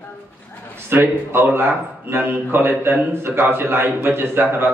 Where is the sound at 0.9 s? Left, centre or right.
Right.